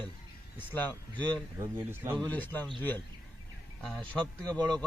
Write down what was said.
ইসলাম জুয়েল, রবিউল ইসলাম জুয়েল। সব থেকে বড়।